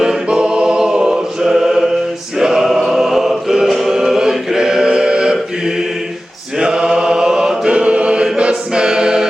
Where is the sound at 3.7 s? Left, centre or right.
Centre.